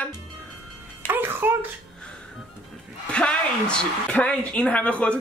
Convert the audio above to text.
ای خاک! 5! 5! این همه خودتو.